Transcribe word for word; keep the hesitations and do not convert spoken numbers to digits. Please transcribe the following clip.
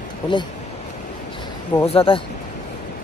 बोले बहुत ज़्यादा।